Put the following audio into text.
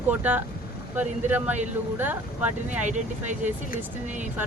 Quota for Indiramma ఇల్లు కూడా వాటిని ఐడెంటిఫై చేసి లిస్టుని.